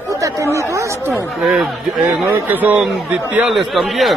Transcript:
Puta, ha tenido esto? No es que son ditiales también.